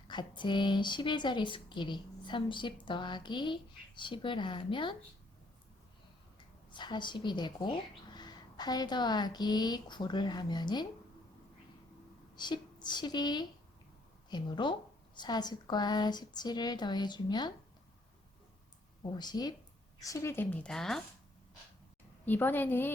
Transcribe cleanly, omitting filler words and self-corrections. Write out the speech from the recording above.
같은 10의 자릿수끼리 30 더하기 10을 하면 40이 되고 8 더하기 9를 하면은 17이 되므로 40과 17을 더해주면 57이 됩니다. 이번에는